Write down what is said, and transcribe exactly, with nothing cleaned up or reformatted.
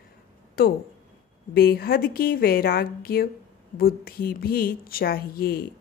तो बेहद की वैराग्य बुद्धि भी चाहिए।